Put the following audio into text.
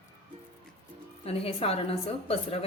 आणि हे सारण असं पसरवायचं.